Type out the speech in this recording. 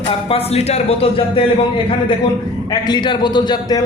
5 litre বোতলজাত তেল এবং এখানে দেখুন 1 লিটার বোতলজাত তেল।